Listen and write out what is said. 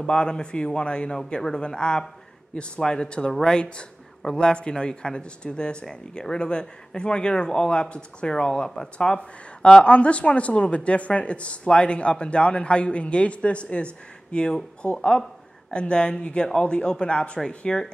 The bottom, if you want to, get rid of an app, you slide it to the right or left, you kind of just do this and you get rid of it. And if you want to get rid of all apps, it's clear all up at top. On this one, it's a little bit different. It's sliding up and down, and how you engage this is you pull up and then you get all the open apps right here.